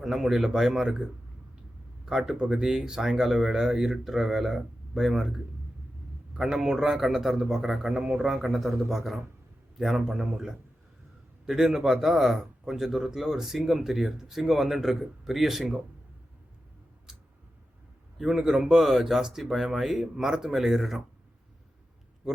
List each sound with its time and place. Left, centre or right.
0.0 s speech: centre
2.0 s speech: centre
2.3 s speech: right
2.6 s a man's voice: centre
17.1 s tick: centre
18.2 s a man's voice: centre